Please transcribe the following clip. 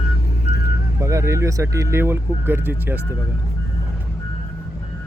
बघा, रेल्वेसाठी लेवल खूप गरजेची असते बघा.